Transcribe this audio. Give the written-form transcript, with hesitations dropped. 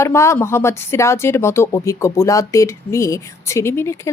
শর্মা, মোহাম্মদ সিরাজের মতো অভিজ্ঞ বোলারদের নিয়ে ছিনিমিনি।